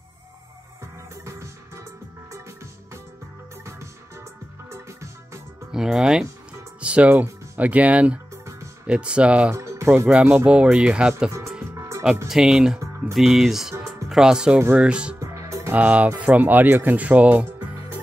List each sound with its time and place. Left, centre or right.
1.2 s music: right
4.6 s music: right
5.7 s speech: centre
9.5 s speech: right
10.2 s speech: centre
11.7 s music: right
12.3 s speech: centre
15.3 s music: right
15.7 s speech: centre